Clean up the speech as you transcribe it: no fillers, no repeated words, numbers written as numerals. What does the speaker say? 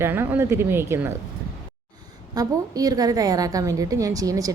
ഒന്ന് തിരുമ്മി വയ്ക്കുന്നത്. അപ്പോൾ ഈ ഒരു കറി തയ്യാറാക്കാൻ വേണ്ടിയിട്ട് ഞാൻ ചീനച്ചട്ടി.